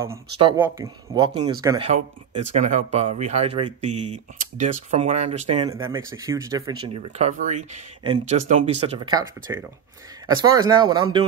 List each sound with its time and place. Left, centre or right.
0.0 s speech: centre